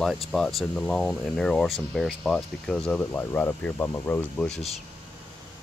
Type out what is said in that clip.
Light spots in the lawn, and there are some bare spots because of it, like right up here by my rose bushes.